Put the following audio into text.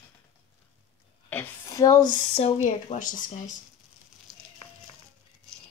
It feels so weird. Watch this, guys.